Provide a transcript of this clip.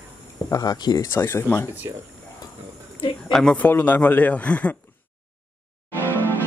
Arak hier, ich zeig's euch mal. Einmal voll und einmal leer.